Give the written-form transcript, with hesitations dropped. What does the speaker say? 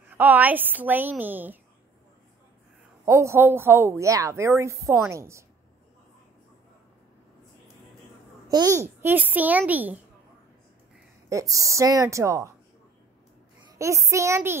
Oh, I slay me. Ho, ho, ho, yeah, very funny. Hey, Sandy. It's Santa. Hey, Sandy.